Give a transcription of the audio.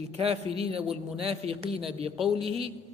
الكافرين والمنافقين بقوله.